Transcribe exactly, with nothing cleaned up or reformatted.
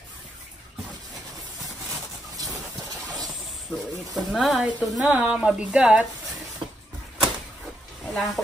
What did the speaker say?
So, ito na, ito na, mabigat. Kailangan ko.